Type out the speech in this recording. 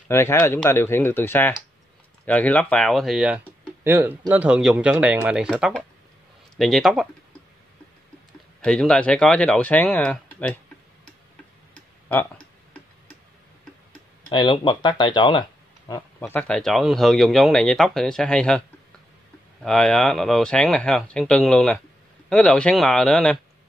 Đây khá là chúng ta điều khiển được từ xa. Rồi khi lắp vào thì nếu nó thường dùng cho cái đèn mà đèn sợi tóc, đèn dây tóc thì chúng ta sẽ có chế độ sáng đây. Đó. Đây lúc bật tắt tại chỗ nè. Đó, bật tắt tại chỗ, thường dùng cho cái đèn dây tóc thì nó sẽ hay hơn. Rồi đó, độ sáng nè ha, sáng trưng luôn nè. Nó có độ sáng mờ nữa nè.